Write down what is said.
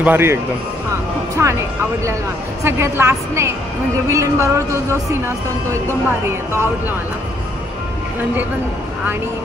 भारी आहे एकदम. हां, खूप छान आहे, आवडलेला मला. सगळ्यात लास्ट नाही, म्हणजे विलन बरोबर तो जो सीन असतो ना, तो एकदम भारी आहे, तो आवडला मला. म्हणजे पण आणि.